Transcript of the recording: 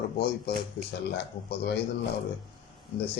போதிப்பதற்கு செல்ல 30 வயதில் அவர் இந்த.